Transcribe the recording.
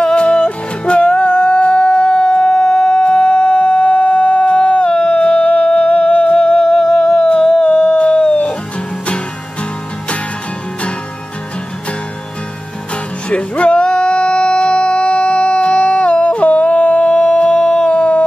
She's rose.